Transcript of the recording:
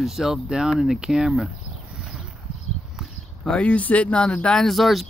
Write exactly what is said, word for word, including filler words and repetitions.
Yourself down in the camera. Are you sitting on the dinosaur's